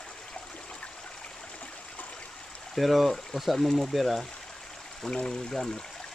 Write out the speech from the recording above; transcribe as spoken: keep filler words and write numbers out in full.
Pero usa mo mo bira kung nay gamit.